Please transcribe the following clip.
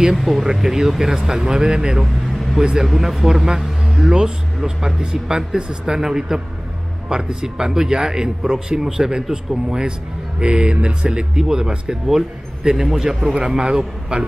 Tiempo requerido, que era hasta el 9 de enero, pues de alguna forma los participantes están ahorita participando ya en próximos eventos, como es en el selectivo de básquetbol. Tenemos ya programado.